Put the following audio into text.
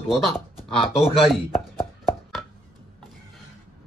多大啊，都可以。